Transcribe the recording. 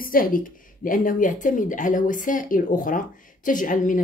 المستهلك، لأنه يعتمد على وسائل أخرى تجعل من.